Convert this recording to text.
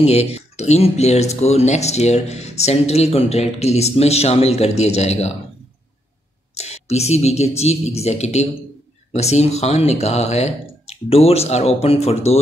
तो इन प्लेयर्स को next year central contract की लिस्ट में शामिल कर दिया जाएगा। पीसीबी के चीफ एग्जीक्यूटिव वसीम खान ने कहा है, doors are open for those।